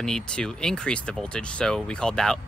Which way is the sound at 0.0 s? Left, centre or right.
Centre.